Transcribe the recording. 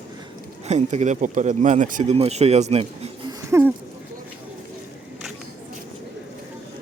Він так йде поперед мене, всі думають, що я з ним.